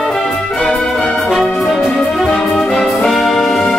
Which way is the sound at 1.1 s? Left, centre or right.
Centre.